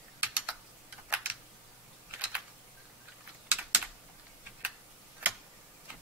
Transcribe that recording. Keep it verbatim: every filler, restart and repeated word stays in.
(no speech)